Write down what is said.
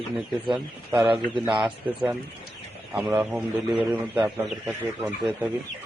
নিতে চান, তারা যদি না আসতে চান, আমরা হোম ডেলিভারির মধ্যে আপনাদের কাছে পৌঁছে থাকি।